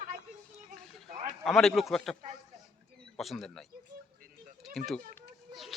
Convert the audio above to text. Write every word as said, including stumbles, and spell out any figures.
আমার এগুলো খুব একটা পছন্দের নয়, কিন্তু।